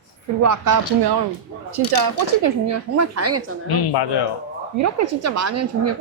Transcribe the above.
그리고 아까 보면 진짜 꼬치들 종류가 정말 다양했잖아요. 맞아요. 이렇게 진짜 많은 종류의